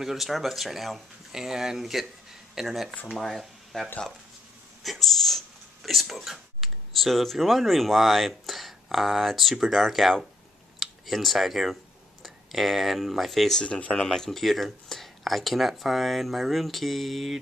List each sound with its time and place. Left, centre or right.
0.0 s speech: centre
13.6 s speech: left
14.0 s speech: centre